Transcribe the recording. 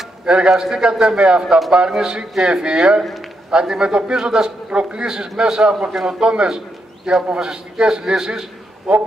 Εργαστήκατε με αυταπάρνηση και ευφυΐα, αντιμετωπίζοντας προκλήσεις μέσα από καινοτόμες και αποφασιστικές λύσεις,